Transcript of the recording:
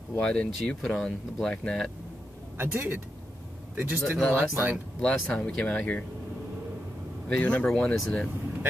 Why didn't you put on the black net? I did. They just didn't like mine. Last time we came out here. Video number 1 incident.